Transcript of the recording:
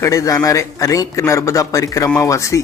कडे जाणारे अनेक नर्मदा परिक्रमावासी.